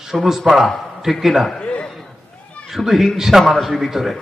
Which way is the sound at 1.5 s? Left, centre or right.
Left.